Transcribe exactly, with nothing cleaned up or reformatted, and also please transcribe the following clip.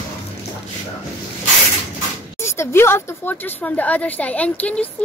This is the view of the fortress from the other side, and can you see?